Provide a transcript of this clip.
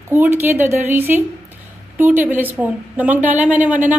कूट के दरदरी सी 2 टेबल स्पून नमक डाला है मैंने 1.5।